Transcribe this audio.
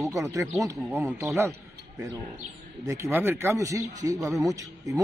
Busca los 3 puntos, como vamos en todos lados, pero de que va a haber cambios, sí, va a haber mucho.